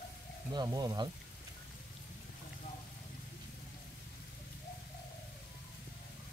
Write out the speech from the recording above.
Bữa nào mua làm thử.